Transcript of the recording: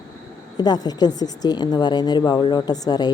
ഇത് അഫെക്ഷൻ 60 എന്ന് പറയുന്ന ഒരു ബൗൾ ലോട്ടസ്.